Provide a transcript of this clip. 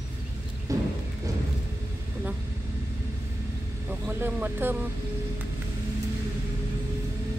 พุ้นเนาะ ดอกมาเริ่มมาเทิม